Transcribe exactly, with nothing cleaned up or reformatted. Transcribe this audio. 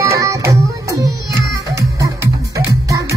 दुनिया।